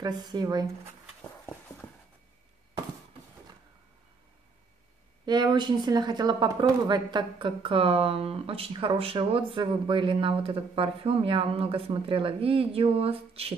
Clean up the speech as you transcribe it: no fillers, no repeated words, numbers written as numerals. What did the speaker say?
Красивый. Я его очень сильно хотела попробовать, так как очень хорошие отзывы были на вот этот парфюм. Я много смотрела видео,